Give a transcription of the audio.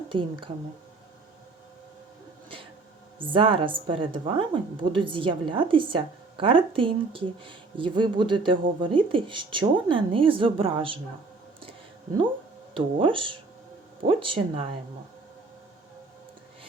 Картинками. Зараз перед вами будуть з'являтися картинки, і ви будете говорити, що на них зображено. Ну, тож, починаємо.